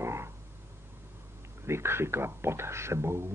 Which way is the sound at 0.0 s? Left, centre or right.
Right.